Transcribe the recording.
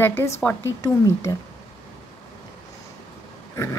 That is 42 meter.